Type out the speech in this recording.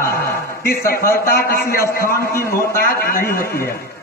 कि सफलता किसी स्थान की मोहताज नहीं होती है।